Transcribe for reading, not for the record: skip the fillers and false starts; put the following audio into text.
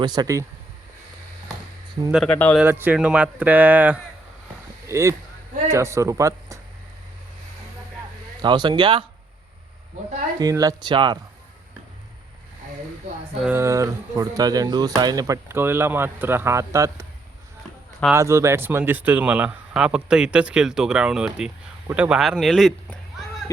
साठी सुंदर कटावलेला चेंडू मात्र एकच्या स्वरूपात. धावसंख्या 3ला 4. तर पुढचा चेंडू साहिलने पटकवलेला, मात्र हातात. हा जो बॅट्समन दिसतोय तुम्हाला, हा फक्त इथंच खेळतो ग्राउंडवरती, कुठे बाहेर नेलीत.